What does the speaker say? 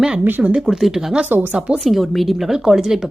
Admission வந்து கொடுத்துட்டு இருக்காங்க. ஸோ சப்போஸ் நீங்கள் ஒரு மீடியம் லெவல் காலேஜில் இப்போ